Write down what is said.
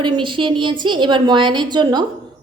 মিশিয়ে নিয়েছি। এবার ময়ানের জন্য।